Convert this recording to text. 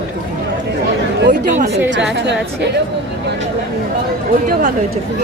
ওইটা ভালো। বিনসের গাছও আছে। ওইটা ভালো হয়েছে।